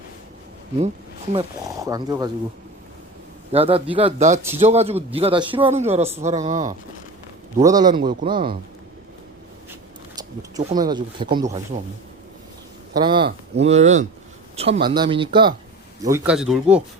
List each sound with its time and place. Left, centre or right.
1.3 s speech: centre
3.5 s a man's voice: right
7.6 s speech: centre
10.6 s speech: centre
12.9 s a man's voice: centre
16.0 s speech: centre